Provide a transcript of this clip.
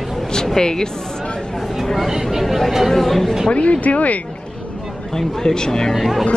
Chase. What are you doing? Playing Pictionary.